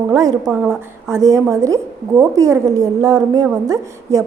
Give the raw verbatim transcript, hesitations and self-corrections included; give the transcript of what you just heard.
இருப்பாங்களாம். அதே மாதிரி கோபியர்கள் எல்லாருமே வந்து.